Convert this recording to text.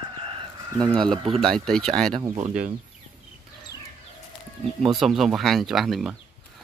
និងលពឹសដៃតៃឆ្អែតណាបងប្អូនយើងមកសុំបង្ហាញច្បាស់នេះមើល។